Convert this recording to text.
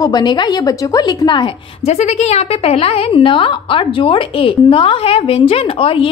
वो बनेगा, ये बच्चों को लिखना है। जैसे देखिए यहाँ पे पहला है न और जोड़ ए, न है व्यंजन और ये।